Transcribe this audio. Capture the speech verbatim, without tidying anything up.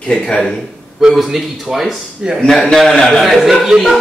Kid Cudi. Wait, was Nicki twice? Yeah. No, no, no, no, no. Was that Nicki?